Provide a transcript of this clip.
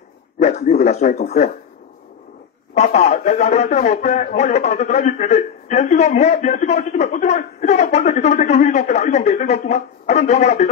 Tu attribues une relation avec ton frère. Papa, la relation avec mon frère, moi je veux penser, c'est la vie privée. Bien sûr, moi, bien sûr, si tu me poses la question, c'est que oui, ils ont fait là, ils ont baisé, ils ont tout. Moi, devant moi la baiser.